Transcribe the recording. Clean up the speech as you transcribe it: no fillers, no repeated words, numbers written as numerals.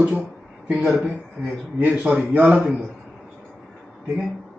Finger पे, ये sorry ये वाला फिंगर, ठीक है।